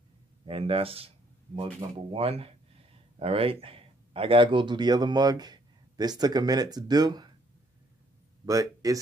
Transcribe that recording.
And that's mug number one. All right, I gotta go do the other mug. This took a minute to do, but it's